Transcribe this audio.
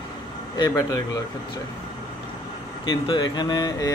এই ব্যাটারিগুলোর ক্ষেত্রে। কিন্তু এখানে এই